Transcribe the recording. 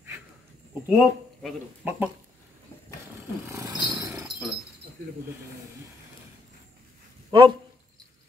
Up. Bak bak. Up.